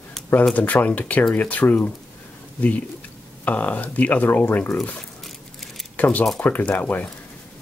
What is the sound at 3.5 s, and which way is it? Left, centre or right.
Speech, left.